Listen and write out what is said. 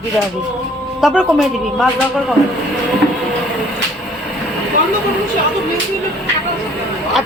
দাঁড়াবি, তারপরে কমিয়ে দিবি, মাছ দেওয়ার পর কমিয়ে দিবি। বন্ধ করবো, সে অত।